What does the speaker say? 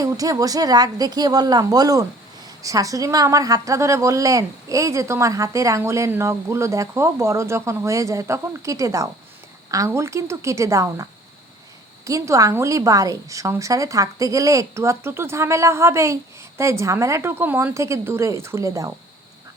উঠে বসে রাগ দেখিয়ে বললাম, বলুন। শাশুড়ি মা আমার হাতটা ধরে বললেন, এই যে তোমার হাতের আঙুলের নখগুলো দেখো, বড় যখন হয়ে যায় তখন কেটে দাও, আঙুল কিন্তু কেটে দাও না, কিন্তু আঙুলই বাড়ে। সংসারে থাকতে গেলে একটু আধটু তো ঝামেলা হবেই, তাই ঝামেলাটুকু মন থেকে দূরে তুলে দাও।